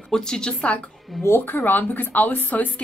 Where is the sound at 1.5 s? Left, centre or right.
Left.